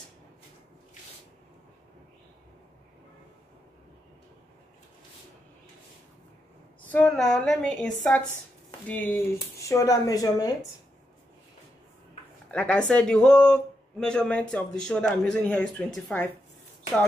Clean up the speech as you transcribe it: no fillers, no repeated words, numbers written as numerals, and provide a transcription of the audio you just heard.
So now let me insert the shoulder measurement. Like I said, the whole measurement of the shoulder I'm using here is 25. So I'll